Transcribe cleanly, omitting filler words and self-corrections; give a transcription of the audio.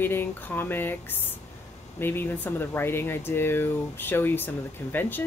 Reading, comics, maybe even some of the writing I do, show you some of the conventions.